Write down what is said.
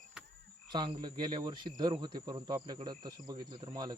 चांगलं गेल्या वर्षी दर होते, परंतु आपल्याकडं तसं बघितलं तर मालक.